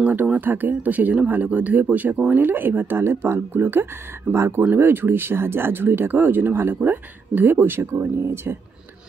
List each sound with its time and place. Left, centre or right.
0.0 s speech: right